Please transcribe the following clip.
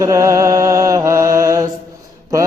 Хрест.